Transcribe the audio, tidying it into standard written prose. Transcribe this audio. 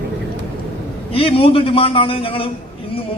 ഈ മൂന്ന് ഡിമാൻഡാണ് ഞങ്ങൾ ഇന്ന്.